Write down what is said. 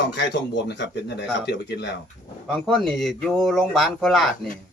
ท้องไข้ท้องบวมนะครับเป็นจังไดครับที่เอาไปกินแล้ว บางคนนี่อยู่โรงพยาบาลโคราชนี่